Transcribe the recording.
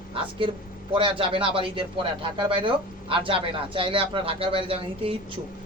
আজকের পরে আর যাবে না, আবার ঈদের পরে আর ঢাকার বাইরেও আর যাবে না। চাইলে আপনারা ঢাকার বাইরে যারা নিতে ইচ্ছুক।